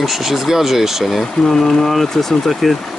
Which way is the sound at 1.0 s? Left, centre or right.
Centre.